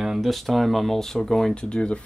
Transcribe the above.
And this time I'm also going to do the